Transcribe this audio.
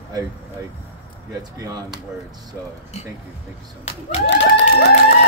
Yeah, it's beyond words. So thank you so much.